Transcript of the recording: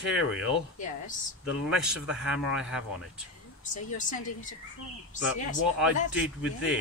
Material, Yes. the less of the hammer I have on it. So you're sending it across. But what I did with